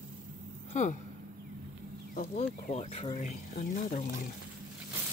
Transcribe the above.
Huh. A loquat tree. Another one.